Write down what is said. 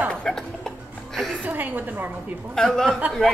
I can still hang with the normal people. I love, right?